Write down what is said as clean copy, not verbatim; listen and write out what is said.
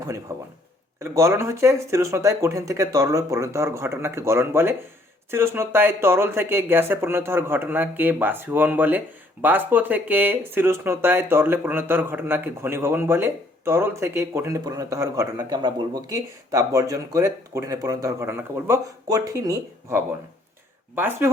ঘনীভবন। তাহলে গলন হচ্ছে স্থির উষ্ণতায় কঠিন থেকে তরলে পরিণত হওয়ার ঘটনাকে গলন বলে। স্থির উষ্ণতায় তরল থেকে গ্যাসে পরিণত হওয়ার ঘটনাকে বাষ্পীভবন বলে। বাষ্প থেকে স্থির উষ্ণতায় তরলে পরিণত হওয়ার ঘটনাকে ঘনীভবন বলে। তরল থেকে কঠিনে পরিণত হওয়ার ঘটনাকে আমরা বলবো কি, তাপ বর্জন করে কঠিনে পরিণত হওয়ার ঘটনাকে বলবো কঠিনীভবন। বাষ্পীভবন।